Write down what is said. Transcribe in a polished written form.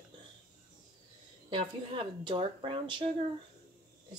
Now, if you have dark brown sugar,